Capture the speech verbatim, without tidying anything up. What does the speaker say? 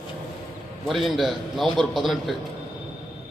வருகின்ற நவம்பர் பதினெட்டு.